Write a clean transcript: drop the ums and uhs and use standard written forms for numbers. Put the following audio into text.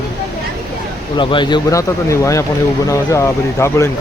ઓલા ભાઈ જેવું બનાવતા હતા ને એવું અહીંયા પણ એવું બનાવે છે. આ બધી ધાબળીને.